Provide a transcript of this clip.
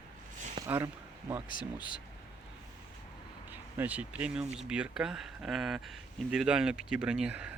Arm Maximus. Значить, преміум збірка. Індивідуально підібрані.